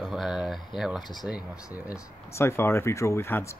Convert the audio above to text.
Yeah, we'll have to see. We'll have to see what it is. So far, every draw we've had's